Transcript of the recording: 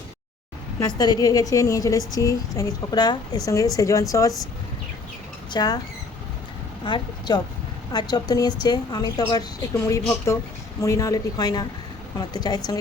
নাস্তা রেডি হয়ে গেছে, নিয়ে চলে এসেছি চাইনিজ পকোড়া, এর সঙ্গে শেজওয়ান সস, চা আর চপ। আর চপ তো নিয়ে এসছে। আমি তো আবার একটু মুড়ি ভক্ত, মুড়ি না হলে ঠিক হয় না আমার তো চায়ের সঙ্গে।